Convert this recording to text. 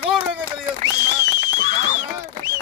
గౌరవంగా తెలియజేసుకుంటున్నా.